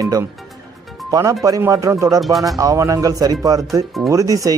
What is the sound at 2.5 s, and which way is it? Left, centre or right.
Speech, right.